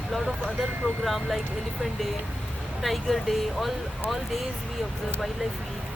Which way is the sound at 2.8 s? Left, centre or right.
Centre.